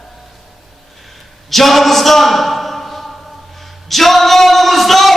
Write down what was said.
Canımızdan, cananımızdan.